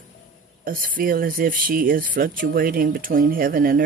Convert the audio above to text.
us feel as if she is fluctuating between heaven and